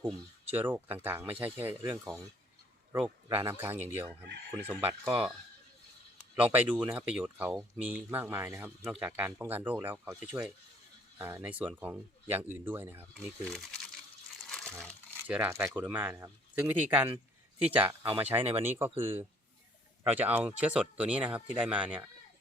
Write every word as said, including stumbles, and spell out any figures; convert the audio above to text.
คุมเชื้อโรคต่างๆ ไม่ใช่แค่เรื่องของ โรคราน้ำค้างอย่างเดียวครับ คุณสมบัติก็ ลองไปดูนะครับ ประโยชน์เขามีมากมายนะครับ นอกจากการป้องกันโรคแล้วเขาจะช่วย ในส่วนของอย่างอื่นด้วยนะครับ นี่คือ เชื้อราไตรโคเดอร์มานะครับ ซึ่งวิธีการที่จะเอามาใช้ในวันนี้ก็คือ เราจะเอาเชื้อสดตัวนี้นะครับที่ได้มาเนี่ย